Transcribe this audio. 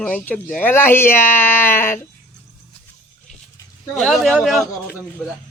ચોક ગયેલા હી યાર. બેહો, બેહો, બેહો. કરો તમે બધા.